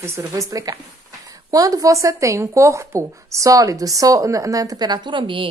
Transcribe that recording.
Professora? Eu vou explicar. Quando você tem um corpo sólido na temperatura ambiente,